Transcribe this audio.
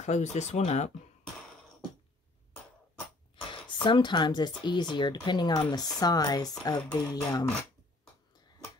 Close this one up. Sometimes it's easier, depending on the size of the